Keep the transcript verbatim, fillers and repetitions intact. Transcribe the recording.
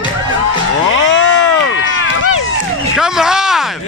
Whoa! Come on!